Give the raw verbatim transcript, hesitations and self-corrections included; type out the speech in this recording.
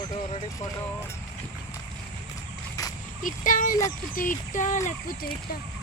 ఇట్టా లేకపోతే ఇట్టా లేకపోతే ఇట్టా.